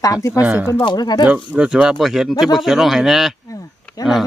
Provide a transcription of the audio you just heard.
ตามที่พ่อเสือเพิ่นบอกเลยค่ะเด้อ เดี๋ยวสิว่าบ่เห็นที่บ่เขียนลงให้แน่ เขียนให้